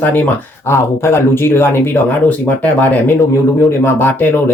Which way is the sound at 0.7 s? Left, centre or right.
Left.